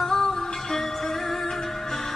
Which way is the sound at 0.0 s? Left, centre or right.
Centre.